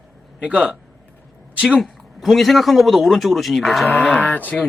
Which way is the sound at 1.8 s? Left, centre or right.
Centre.